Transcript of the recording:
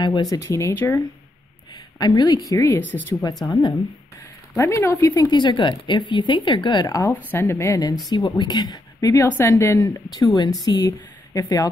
I was a teenager. I'm really curious as to what's on them. Let me know if you think these are good. If you think they're good, I'll send them in and see what we can. Maybe I'll send in two and see if they all